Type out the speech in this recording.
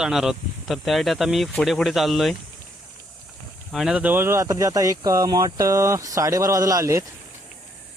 जाणार आहोत. तर त्यासाठी आता मी पुढे पुढे चाललो आहे आणि आता जवळजवळ आता एक 12:30 वाजायला आलेत.